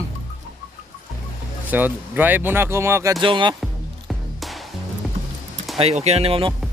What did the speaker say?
So drive muna ako mga kajong ha. Ay, okay na ni ma'am no?